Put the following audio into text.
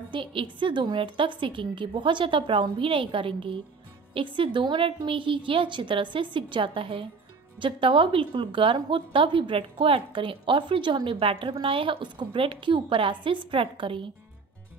1 से 2 मिनट तक सेकेंगे, बहुत ज़्यादा ब्राउन भी नहीं करेंगे। 1 से 2 मिनट में ही ये अच्छी तरह से सिक जाता है। जब तवा बिल्कुल गर्म हो तब ही ब्रेड को ऐड करें और फिर जो हमने बैटर बनाया है उसको ब्रेड के ऊपर ऐसे स्प्रेड करें।